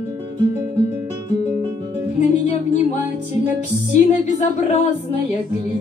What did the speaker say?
На меня внимательно, псина безобразная, глядит.